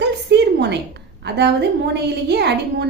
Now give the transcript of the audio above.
சீர்மோனை, அதாவது மோனையிலேயே அடிமோனை.